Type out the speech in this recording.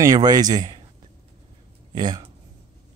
Erase it. Yeah.